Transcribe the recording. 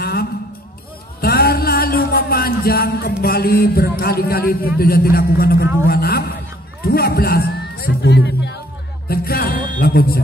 Terlalu memanjang kembali berkali-kali tentunya dilakukan nomor 26 12-10. Tegar Lakonca.